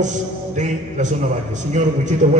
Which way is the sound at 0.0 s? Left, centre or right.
Right.